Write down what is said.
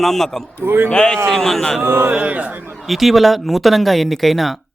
నమ్మకం. జై శ్రీమన్నారాయణ. ఇటీవల నూతనంగా ఎన్నికైన